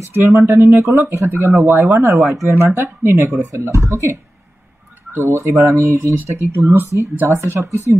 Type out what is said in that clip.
X2 এর মানটা নির্ণয় করলাম, এখান থেকে আমরা y1 আর y2 এর মানটা নির্ণয় করে ফেললাম। ওকে, তো এবার আমি এই জিনিসটাকে একটু মুছি, যা আছে সব কিছুই।